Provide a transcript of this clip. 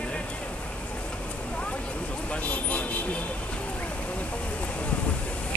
Стань нормально.